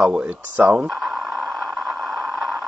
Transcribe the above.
How it sounds.